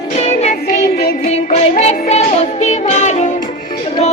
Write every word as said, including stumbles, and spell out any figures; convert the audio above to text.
Всі на світі дзвінко й весело співають.